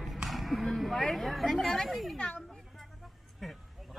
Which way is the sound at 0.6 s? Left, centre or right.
Centre.